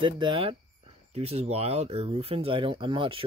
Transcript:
Did that. Deuces Wild or Rufins, I'm not sure.